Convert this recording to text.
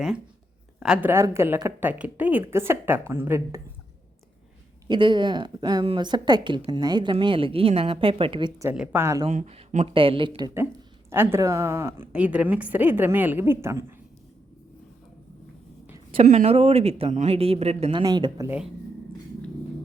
ಅದ್ರ ಅರ್ಗೆಲ್ಲ ಕಟ್ಟಾಕಿಟ್ಟು ಇದಕ್ಕೆ ಸೆಟ್ ಹಾಕೊಂಡು ಬ್ರೆಡ್. ಇದು ಸೆಟ್ ಹಾಕಿಲ್ ಪಿನ್ನ ಇದ್ರ ಮೇಲಿಗೆ ನಂಗೆ ಪೈಪಾಟಿ ಬಿಚ್ಚಲ್ಲಿ ಪಾಲು ಮುಟ್ಟೆ ಎಲ್ಲ ಇಟ್ಟಿಟ್ಟು ಅದ್ರ ಇದ್ರ ಮಿಕ್ಸರ್ ಇದ್ರ ಮೇಲಿಗೆ ಬಿತ್ತೋಣ. ಚೊಮ್ಮೆನೊರೋಡಿ ಬಿತ್ತೋಣ ಇಡೀ ಬ್ರೆಡ್ ನನೆ ಇಡಪ್ಪಲೆ.